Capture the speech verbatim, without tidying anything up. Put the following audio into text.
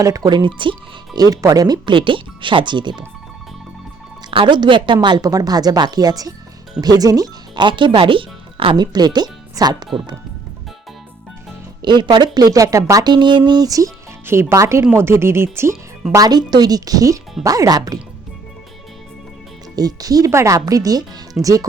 পালট করে নিচ্ছি। এরপরে আমি প্লেটে সাজিয়ে দেব। আরও দু একটা মালপোয়ার ভাজা বাকি আছে, ভেজে নিই, একেবারেই আমি প্লেটে সার্ভ করব। এরপরে প্লেটে একটা বাটি নিয়ে নিয়েছি, সেই বাটির মধ্যে দিয়ে দিচ্ছি বাড়ির তৈরি ক্ষীর বা রাবড়ি। এই ক্ষীর বা রাবড়ি দিয়ে যে।